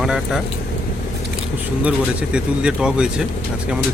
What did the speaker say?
বাঁড়াটা খুব সুন্দর করেছে, তেঁতুল দিয়ে টক হয়েছে। আজকে আমাদের।